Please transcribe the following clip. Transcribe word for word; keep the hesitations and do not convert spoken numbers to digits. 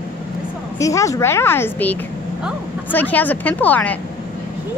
He has red on his beak. Oh. It's like he has a pimple on it.